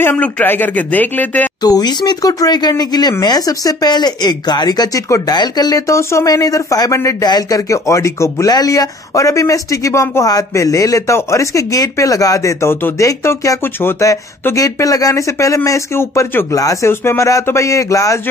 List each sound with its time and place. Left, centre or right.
0.0 s speech: left
1.6 s speech: left
6.2 s speech: left
7.2 s speech: left
8.5 s speech: left
13.2 s speech: left
14.5 s speech: left
16.5 s speech: left
17.0 s speech: left
17.6 s speech: left